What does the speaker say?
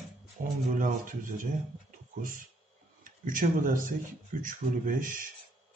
10 bölü 6 üzeri 9. 3'e bölersek 3 bölü 5.